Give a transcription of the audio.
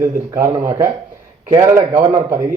காரணமாக கேரள கவர்னர் பதவி.